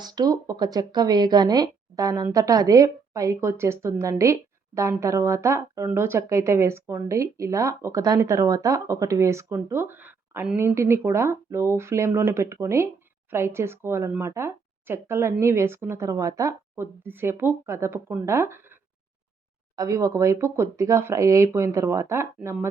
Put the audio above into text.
First ఒక చెక్క వేయగానే దానంతటా అదే పైకి వచ్చేస్తుందండి. దాని తర్వాత రెండో చెక్క అయితే వేసుకోండి. ఇలా ఒకదాని తర్వాత ఒకటి వేసుకుంటూ అన్నింటినీ కూడా లో ఫ్లేమ్లోనే పెట్టుకొని ఫ్రై చేసుకోవాలన్నమాట. చెక్కలన్నీ వేసుకున్న తర్వాత కొద్దిసేపు కదపకుండా అవి ఒకవైపు కొద్దిగా ఫ్రై అయిపోయిన తర్వాత నెమ్మది.